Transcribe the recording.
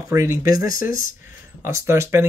Operating businesses. I'll start spending.